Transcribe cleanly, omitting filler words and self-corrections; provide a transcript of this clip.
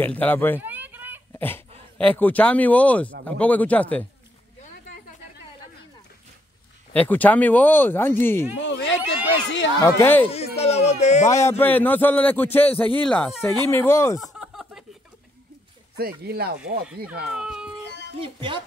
Pues. Escuchá mi voz. ¿Tampoco escuchaste? Escuchá mi voz, Angie. Movete, pues, hija. Ok. Vaya, pues, no solo la escuché, seguíla, seguí mi voz. Seguí la voz, hija.